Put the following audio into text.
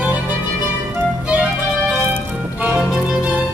(no speech)